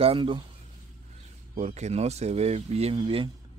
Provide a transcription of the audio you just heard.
Porque no se ve bien bien.